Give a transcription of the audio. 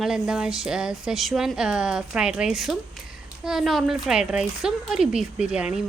എന്താ Szechuan fried റൈസും normal fried റൈസും ഒരു ബീഫ് ബിരിയാണിയും.